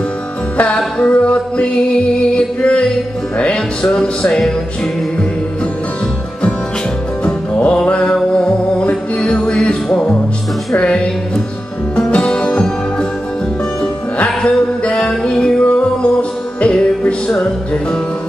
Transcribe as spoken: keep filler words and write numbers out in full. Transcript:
I brought me a drink and some sandwiches. All I wanna do is watch the trains. I come down here almost every Sunday.